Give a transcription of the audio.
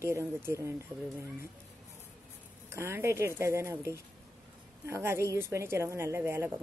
வெட்டிடுவேன் குத்திடுவேன் அப்படி வேணும். கான்ட்ராக்ட் எடுத்தால் தானே அப்படி. அவங்க அதை யூஸ் பண்ணி சிலவங்க நல்லா வேலை பார்க்க.